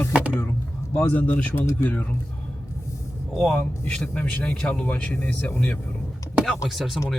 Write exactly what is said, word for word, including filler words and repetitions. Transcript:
Marka kuruyorum. Bazen danışmanlık veriyorum. O an işletmem için en karlı olan şey neyse onu yapıyorum. Ne yapmak istersem onu.